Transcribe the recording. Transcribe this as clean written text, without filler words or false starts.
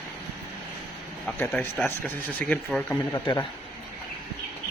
Akyat tayo sa taas kasi sa second floor kami nakatira.